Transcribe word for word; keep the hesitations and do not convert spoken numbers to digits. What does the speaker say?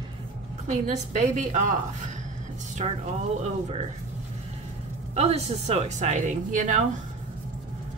Clean this baby off. Start all over. Oh, this is so exciting, you know?